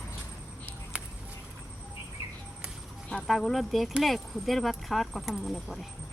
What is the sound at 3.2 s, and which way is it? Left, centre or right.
Speech, centre.